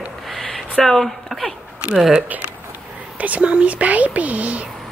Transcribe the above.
So, okay, look. That's mommy's baby.